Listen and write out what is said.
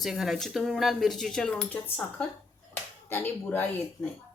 घालायचे. तुम्ही म्हणाल मिरचीच्या लोणच्यात साखर, त्याने बुरा येत नाही.